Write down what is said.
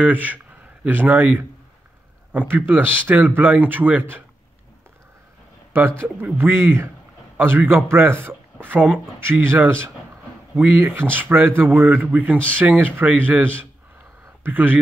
Church is nigh, and people are still blind to it. But we, as we got breath from Jesus, we can spread the word, we can sing his praises, because he